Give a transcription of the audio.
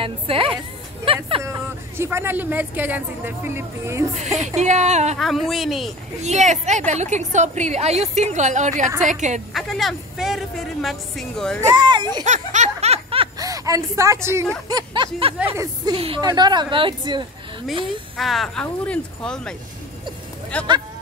Eh? Yes, so she finally met Kenyans in the Philippines. Yeah. I'm Winnie. Yes, hey, they're looking so pretty. Are you single or you're taken? Actually, I'm very, very much single. Hey! And searching. She's very single. And what about you? Me? I wouldn't call my...